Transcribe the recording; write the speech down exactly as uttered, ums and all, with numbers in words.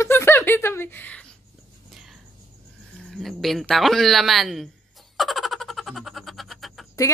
Tabi, tabi. Nagbenta ako ng laman.